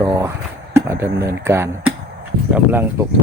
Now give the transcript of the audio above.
มาดำเนินการ กำลังตก